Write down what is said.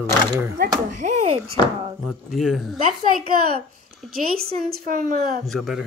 A lot of hair. That's a hedgehog. What? Yeah. That's like Jason's from He's got better.